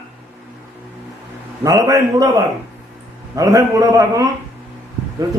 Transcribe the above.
43వ భాగం. 43వ భాగం.